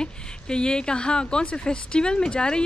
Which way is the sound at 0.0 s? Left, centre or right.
Centre.